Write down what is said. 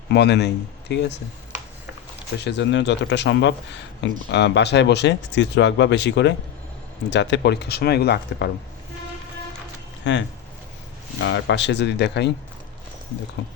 মনে নেই, ঠিক আছে? তো সেজন্য যতটা সম্ভব বাসায় বসে চিত্র আঁকবা বেশি করে, যাতে পরীক্ষার সময় এগুলো আঁকতে পারো। হ্যাঁ, আর পাশে যদি দেখাই, দেখো।